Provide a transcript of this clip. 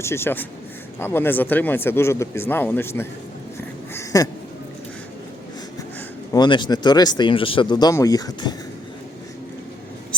Час. А вони затримуються дуже допізна, вони ж не туристи, їм же ще додому їхати.